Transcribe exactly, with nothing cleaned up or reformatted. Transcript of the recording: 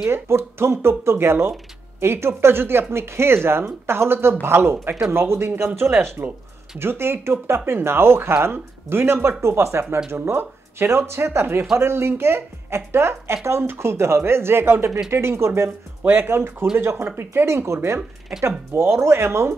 প্রথম টোপ তো গেল, এই টোপটা যদি আপনি খেয়ে যান তাহলে তো ভালো একটা নগদ ইনকাম চলে আসলো। যদি এই টোপটা আপনি নাও খান, দুই নাম্বার টোপ আছে আপনার জন্য, সেটা হচ্ছে তার রেফারেল লিঙ্কে একটা অ্যাকাউন্ট খুলতে হবে, যে অ্যাকাউন্টে আপনি ট্রেডিং করবেন। ওই অ্যাকাউন্ট খুলে যখন আপনি ট্রেডিং করবেন, একটা বড় অ্যামাউন্ট।